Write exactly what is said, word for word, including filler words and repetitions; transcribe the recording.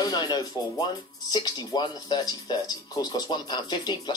oh nine oh four one sixty-one thirty thirty. Calls cost one pound fifty plus.